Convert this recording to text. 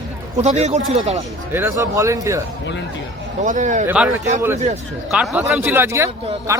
কোথা থেকে করছিল তারা? এরা সব ভলেন্টিয়ার। তোমাদের এবার কে বলেছে? কার প্রোগ্রাম ছিল আজকে? কার?